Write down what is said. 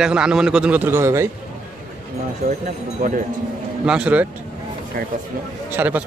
এখন আনুমানিক ওজন কতটুকু হবে ভাই? মাংস ওয়েট না বডি ওয়েট? মাংসের ওয়েট 5.5 মণ। 5.5।